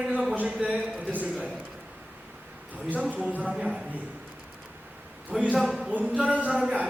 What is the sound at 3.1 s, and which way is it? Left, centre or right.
Speech, right.